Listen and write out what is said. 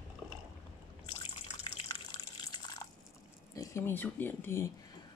Đấy, khi mình rút điện thì.